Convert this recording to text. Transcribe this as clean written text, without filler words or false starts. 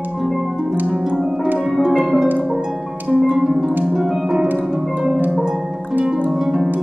(no speech)